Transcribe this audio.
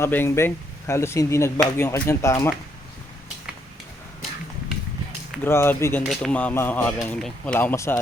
Bengbeng. Halos hindi nagbago yung kanyang tama. Grabe, ganda tumama mga bengbeng. Wala akong masabi.